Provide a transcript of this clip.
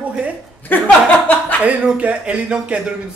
Morrer. Ele não quer dormir no